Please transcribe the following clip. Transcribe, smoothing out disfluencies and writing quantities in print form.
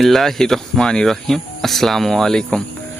বিসমিল্লাহির রহমানির রহিম। আসসালামু আলাইকুম।